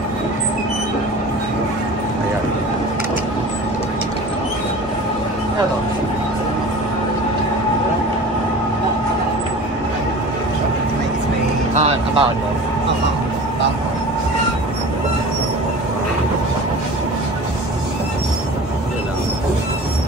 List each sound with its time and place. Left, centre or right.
11.7 s vehicle: right